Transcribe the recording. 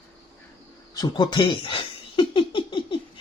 สุดโคตรเท่